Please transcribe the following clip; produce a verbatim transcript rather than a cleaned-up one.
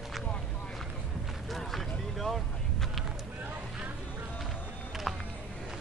Turn sixteen down.